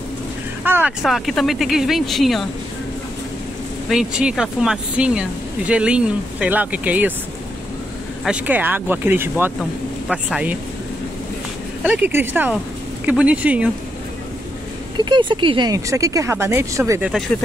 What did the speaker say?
Ah lá, só, aqui também tem aqueles ventinhos, ó. Ventinho, aquela fumacinha, gelinho, sei lá o que que é isso. Acho que é água que eles botam pra sair. Olha aqui, Cristal, que bonitinho. O que que é isso aqui, gente? Isso aqui que é rabanete? Deixa eu ver, tá escrito.